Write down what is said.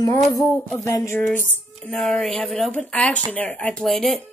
Marvel Avengers, and I already have it open. I actually never, I played it.